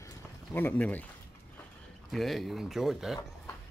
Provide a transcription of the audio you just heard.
Wasn't it, Millie? Yeah, you enjoyed that.